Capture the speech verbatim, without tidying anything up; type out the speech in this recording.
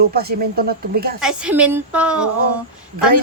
Lupa, simento na tumigas. Ay, semento. Oo. Oh.